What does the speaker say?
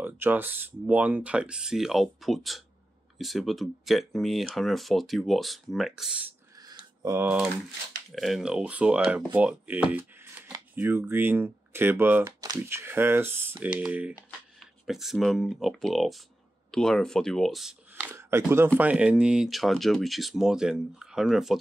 Just one Type-C output is able to get me 140 watts max. And also I bought a Ugreen cable which has a maximum output of 240 watts. I couldn't find any charger which is more than 140